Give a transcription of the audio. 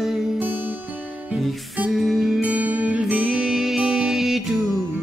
Ich fühl wie du.